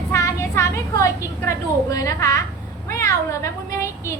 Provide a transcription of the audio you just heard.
ชาเฮียชาไม่เคยกินกระดูกเลยนะคะ ไม่เอาเลยแม่มุ้ยไม่ให้กิน